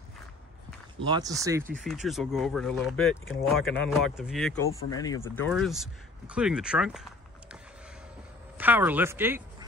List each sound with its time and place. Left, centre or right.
1.0 s speech: centre
8.5 s speech: centre